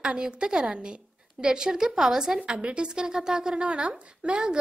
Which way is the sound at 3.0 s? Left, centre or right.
Right.